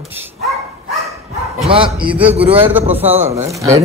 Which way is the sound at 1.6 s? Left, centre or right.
Centre.